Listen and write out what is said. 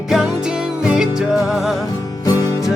ครั้งที่มีเธอ